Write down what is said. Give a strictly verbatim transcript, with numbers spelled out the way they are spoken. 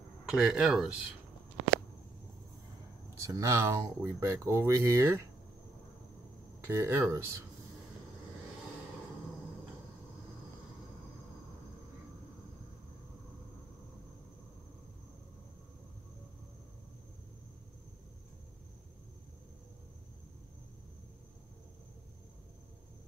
Clear errors. So now we back over here, clear errors.